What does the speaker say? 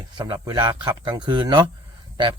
สำหรับเวลาขับกลางคืนเนาะแต่